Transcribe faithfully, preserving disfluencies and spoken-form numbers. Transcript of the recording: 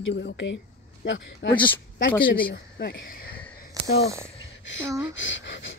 Do it, okay? No, We're just plushies. back to the video. Alright. So. No.